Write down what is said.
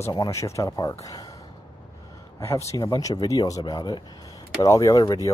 Doesn't want to shift out of park. I have seen a bunch of videos about it, but all the other videos